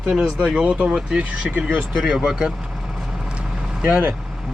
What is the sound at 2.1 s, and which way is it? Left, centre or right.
Speech, centre.